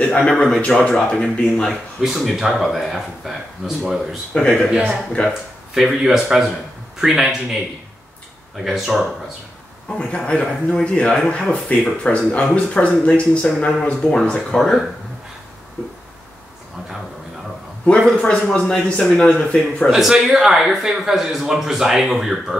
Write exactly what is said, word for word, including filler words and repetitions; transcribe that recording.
I remember my jaw dropping and being like, We still need to talk about that after the fact. No spoilers. Okay, good, yes. Yeah. Okay. Favorite U S president? Pre nineteen eighty. Like a historical president. Oh my god, I, I have no idea. I don't have a favorite president. Uh, who was the president in nineteen seventy-nine when I was born? Was that Carter? It's a long time ago, man. I don't know. Whoever the president was in nineteen seventy-nine is my favorite president. So you're all right, your favorite president is the one presiding over your birth.